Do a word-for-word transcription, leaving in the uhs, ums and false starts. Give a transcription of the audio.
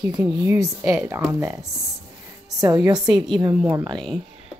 You can use it on this. So you'll save even more money.